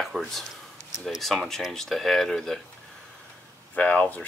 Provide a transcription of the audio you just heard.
Backwards. Someone changed the head or the valves or